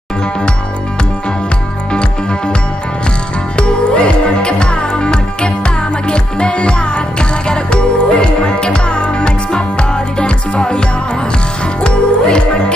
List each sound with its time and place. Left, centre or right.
1.9 s music: left
3.5 s music: left
11.8 s music: left